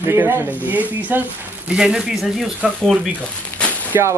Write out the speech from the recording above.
Details मिलेंगी। ये piece है, डिजाइनर पीस है जी उसका कोरबी का। क्या।